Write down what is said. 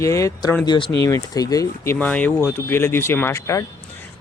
એ 3 દિવસની ઇવેન્ટ થઈ ગઈ. એમાં એવું હતું, પહેલા દિવસે માસ્ટાર્ડ.